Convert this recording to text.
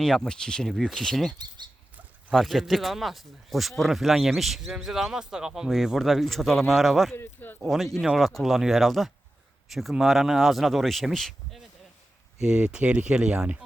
Yapmış çişini, büyük çişini. Fark ettik. Dalmazsınlar. Kuşburnu falan yemiş. Üzerimize dalmazsa kafamız. Burada bir üç odalı mağara var. Onu in olarak kullanıyor herhalde. Çünkü mağaranın ağzına doğru işemiş. Evet. Tehlikeli yani.